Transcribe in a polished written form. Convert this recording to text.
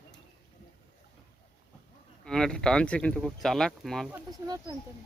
কাঁকড়াটা টানছে কিন্তু খুব চালাক মাল। কত সুন্দর টানছে।